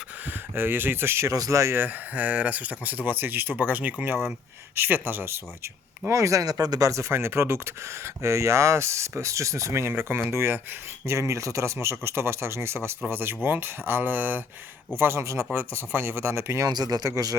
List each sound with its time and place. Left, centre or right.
0.3 s speech: right
1.3 s speech: right
1.7 s speech: right
6.1 s speech: right
9.9 s speech: right
11.0 s speech: right
15.2 s speech: right
15.5 s speech: right
16.6 s speech: right